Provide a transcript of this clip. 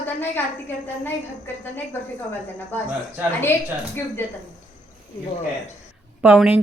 करताना एक, आरती करताना एक, हग करताना एक, बर्फी खाऊ घालताना, बस. बस, चार. आणि एक चार. गिफ्ट देताना. पाहुण्यांची.